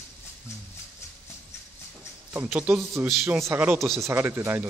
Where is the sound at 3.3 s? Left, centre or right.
Right.